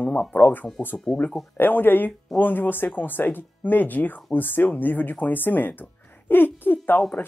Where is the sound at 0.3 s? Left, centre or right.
Left.